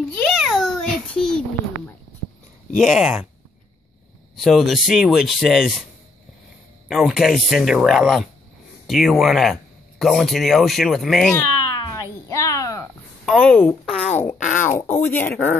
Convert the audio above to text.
You a TV witch. Yeah. So the sea witch says, "Okay, Cinderella, do you want to go into the ocean with me?" Yeah. Oh, ow, ow, oh, that hurt.